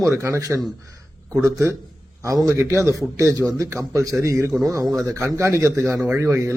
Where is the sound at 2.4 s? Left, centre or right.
Right.